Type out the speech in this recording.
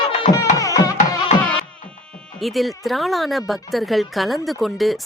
இதில் திரளான பக்தர்கள் கலந்து கொண்டு